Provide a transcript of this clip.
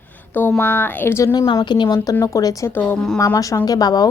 তো মা এর জন্যই মামাকে নিমন্ত্রণ করেছে। তো মামার সঙ্গে বাবাও।